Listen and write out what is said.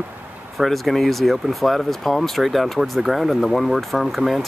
Fred is going to use the open flat of his palm straight down towards the ground and the one-word firm command.